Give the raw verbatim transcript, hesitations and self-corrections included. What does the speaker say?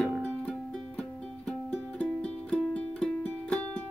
Other.